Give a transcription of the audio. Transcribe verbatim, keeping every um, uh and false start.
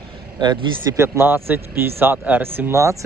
Е, двісті п'ятнадцять п'ятдесят R сімнадцять.